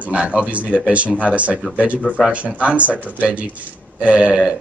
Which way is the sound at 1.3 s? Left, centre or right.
Right.